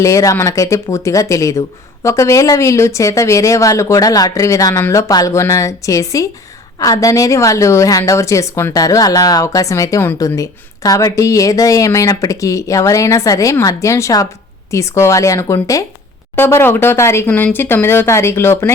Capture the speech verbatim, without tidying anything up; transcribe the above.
లేరా మనకైతే పూర్తిగా తెలియదు. ఒకవేళ వీళ్ళు చేత వేరే వాళ్ళు కూడా లాటరీ విధానంలో పాల్గొన చేసి అదనేది వాళ్ళు హ్యాండ్ ఓవర్ చేసుకుంటారు. అలా అవకాశం అయితే ఉంటుంది. కాబట్టి ఏదో ఏమైనప్పటికీ ఎవరైనా సరే మద్యం షాప్ తీసుకోవాలి అనుకుంటే అక్టోబర్ ఒకటో తారీఖు నుంచి తొమ్మిదవ తారీఖు లోపున.